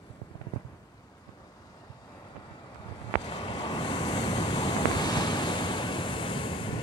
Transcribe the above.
(no speech)